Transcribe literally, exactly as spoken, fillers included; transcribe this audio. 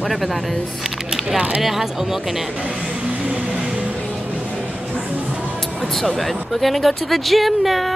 Whatever that is. Yeah, and it has oat milk in it. It's so good. We're gonna go to the gym now.